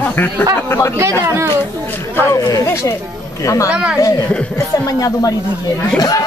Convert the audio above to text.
Gaetano. Invece amante che si è mangiato marito ieri.